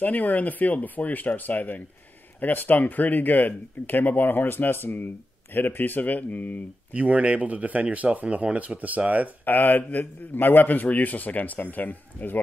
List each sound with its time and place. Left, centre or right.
0.0 s speech: left
6.9 s speech: right
9.4 s speech: left